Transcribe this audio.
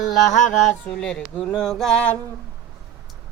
আল্লাহ রাসুলের গুণগান।